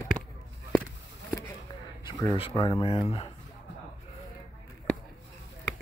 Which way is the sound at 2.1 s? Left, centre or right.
Centre.